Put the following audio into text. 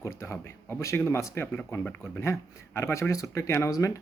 করতে হবে। অবশ্যই কিন্তু মাস্ট আপনারা কনভার্ট করবেন। হ্যাঁ, আর পাশাপাশি ছোট্ট একটি অ্যানাউন্সমেন্ট।